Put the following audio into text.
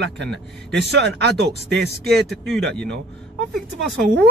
Black and that. There's certain adults, they're scared to do that, you know. I think to myself,